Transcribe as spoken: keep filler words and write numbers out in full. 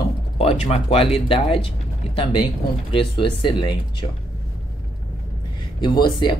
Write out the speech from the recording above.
Ótima qualidade e também com preço excelente, ó. E você